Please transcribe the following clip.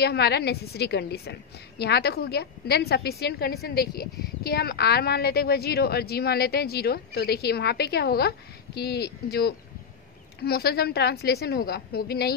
हमारा necessary condition यहाँ तक हो गया। Then sufficient condition देखिए कि हम आर मान लेते हैं एक बार 0 और जी मान लेते हैं 0, तो देखिए वहाँ पे क्या होगा कि जो motion of translation होगा वो भी नहीं।